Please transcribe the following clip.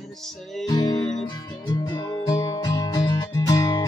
Said.